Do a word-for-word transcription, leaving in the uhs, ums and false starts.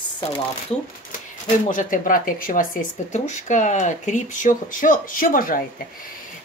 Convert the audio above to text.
Салату. Ви можете брати, якщо у вас є петрушка, кріп, що, що, що бажаєте.